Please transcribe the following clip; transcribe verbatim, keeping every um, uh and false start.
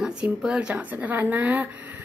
Sangat simple, sangat sederhana.